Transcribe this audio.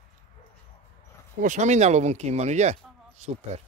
Most már minden lovunk kint van, ugye? Aha. Szuper.